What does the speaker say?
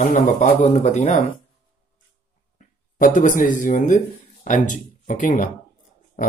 ஆனால் நம்ம பார்க்க வந்து பார்த்தீங்கன்னா 10% வந்து 5. ஓகேங்களா?